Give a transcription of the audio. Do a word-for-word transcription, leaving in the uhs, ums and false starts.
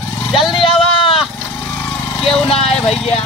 जल्दी आवा, क्यों ना आए भैया।